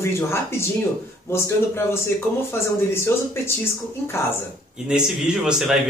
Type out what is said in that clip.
Vídeo rapidinho mostrando para você como fazer um delicioso petisco em casa. E nesse vídeo você vai ver